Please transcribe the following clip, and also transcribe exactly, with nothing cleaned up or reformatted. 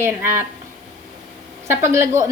At sa paglago.